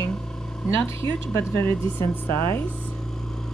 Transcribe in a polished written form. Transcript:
Not huge, but very decent size.